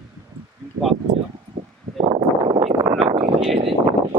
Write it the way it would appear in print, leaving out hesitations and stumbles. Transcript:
Impatto, okay? E con l'altro piede.